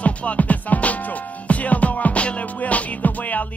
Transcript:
So fuck this, I'm neutral. Chill or I'm killing will. Either way, I leave.